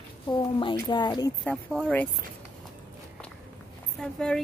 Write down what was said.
Oh my God, it's a forest. It's a very